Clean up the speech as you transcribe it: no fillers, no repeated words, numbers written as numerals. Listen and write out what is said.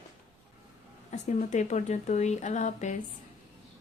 আজকের মতো এ পর্যন্তই। আল্লাহ হাফেজ।